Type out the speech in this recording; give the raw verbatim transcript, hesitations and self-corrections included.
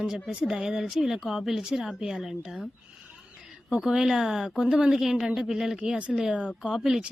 అని చెప్పేసి దయదలిచి వీళ్ళ కాపీలు ఇచ్చి రాపియాలంట. ఒకవేళ కొంతమందికి ఏంటంటే పిల్లలకి అసలు కాపీలు ఇచ్చి.